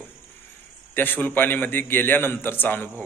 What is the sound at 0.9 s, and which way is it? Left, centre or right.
A man's voice, left.